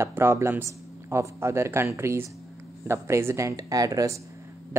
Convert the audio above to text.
The problems of other countries. The President Address.